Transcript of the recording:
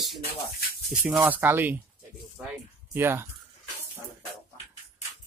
Istimewa sekali. Jadi Ukraina. Ya.